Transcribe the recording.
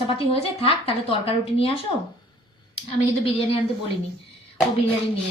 পাতি হয়েছে থাক, তাহলে তরকারি রুটি নিয়ে আসো। আমি কিন্তু বিরিয়ানি আনতে বলিনি, ও বিরিয়ানি নিয়ে।